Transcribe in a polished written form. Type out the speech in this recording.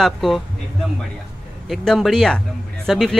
आपको? एकदम बढ़िया। एकदम बढ़िया। एकदम बढ़िया। सभी।